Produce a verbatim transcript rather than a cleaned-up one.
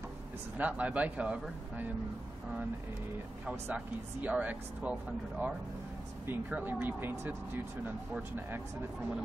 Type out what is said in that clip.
This is not my bike, however. I am on a Kawasaki Z R X twelve hundred R. It's being currently repainted due to an unfortunate accident from one of